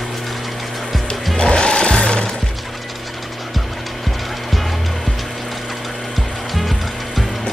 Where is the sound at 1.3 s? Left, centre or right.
Centre.